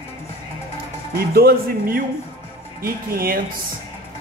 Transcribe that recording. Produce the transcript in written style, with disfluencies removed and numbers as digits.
E 12.500.